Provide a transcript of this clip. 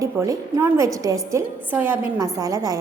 അടിപൊളി non veg ടേസ്റ്റിൽ soybean masala.